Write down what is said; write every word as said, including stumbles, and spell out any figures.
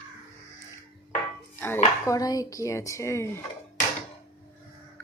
আর এই কড়াইয়ে কি আছে?